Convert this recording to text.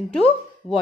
Into water.